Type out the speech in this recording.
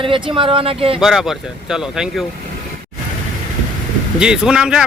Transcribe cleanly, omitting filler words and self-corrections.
વેચી મારવાના કે. બરાબર છે, ચલો, thank you. જી, શું નામ છે?